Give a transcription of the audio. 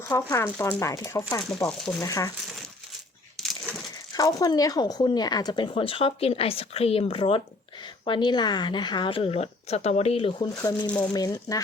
ข้อความตอนบ่ายที่เขาฝากมาบอกคุณนะคะ เขาคนนี้ของคุณเนี่ยอาจจะเป็นคนชอบกินไอศครีมรส วานิลานะคะ หรือรสสตรอเบอรี่หรือคุณเคยมี moment นะ